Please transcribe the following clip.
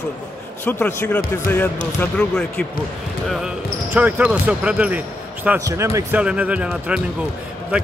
Fudbal. Sutra će igrati za jednu, za drugu ekipu. Čovjek treba se opredeli šta će, nema ih cele nedelje na treningu.